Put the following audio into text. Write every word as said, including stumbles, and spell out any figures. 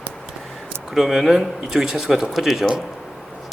그러면은 이쪽이 차수가 더 커지죠.